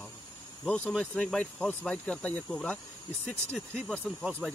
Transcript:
होगा। बहुत समय snake bite false bite करता है ये कोबरा, ये 63% फॉल्स बाइट।